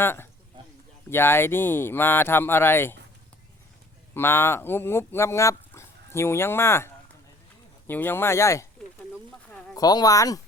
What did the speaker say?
ยายนี่มาทำอะไร มางุบงุบงับงับ หิวยังมา หิวยังมายาย ขนมมาขาย ของหวาน